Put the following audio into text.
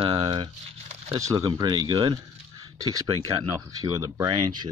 So that's looking pretty good. Tick's been cutting off a few of the branches.